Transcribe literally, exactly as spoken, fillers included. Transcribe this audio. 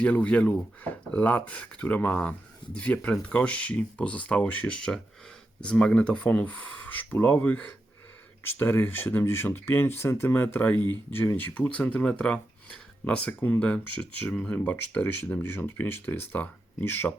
Wielu, wielu lat, która ma dwie prędkości. Pozostało się jeszcze z magnetofonów szpulowych cztery przecinek siedemdziesiąt pięć centymetra i dziewięć i pół centymetra na sekundę, przy czym chyba cztery przecinek siedemdziesiąt pięć to jest ta niższa.